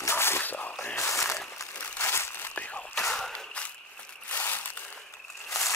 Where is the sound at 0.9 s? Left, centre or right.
Left.